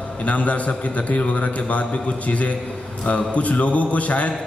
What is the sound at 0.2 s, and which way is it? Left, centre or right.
A man's voice, left.